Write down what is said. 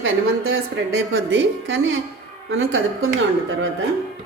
పెనమంతా spread అయిపోద్ది, కానీ మనం కదుపుకుందాం అండి తర్వాత.